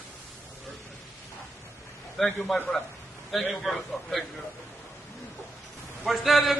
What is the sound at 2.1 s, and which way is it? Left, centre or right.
A man's voice, centre.